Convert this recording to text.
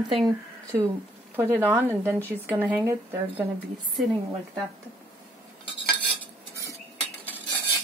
Something to put it on, and then she's gonna hang it. They're gonna be sitting like that.